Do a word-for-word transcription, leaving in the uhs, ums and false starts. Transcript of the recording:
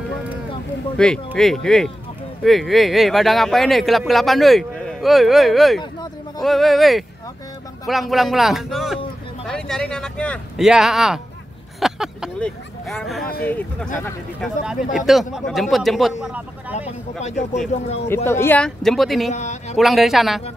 Wih, wih, wih. Wih, wih, wih, pada ngapain nih? Gelap-gelapan, wih. Wih, wih, wih. Wih, wih, wih. Pulang, pulang, pulang. Tadi cariin anaknya. Iya, ah. Itu jemput, jemput. Itu iya, jemput ini. Pulang dari sana.